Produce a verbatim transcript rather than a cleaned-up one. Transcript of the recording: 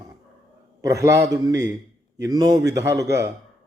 ప్రహ్లాదుణ్ణి ఎన్నో విధాలుగా.